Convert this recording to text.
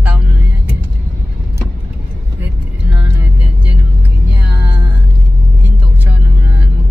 Tao nữa nha. Nó này tiền trên một cái nhà in tổ cho nó.